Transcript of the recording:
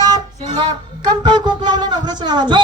शिंगार. Compel कुंक लावलं नवऱ्याच्या नावाने.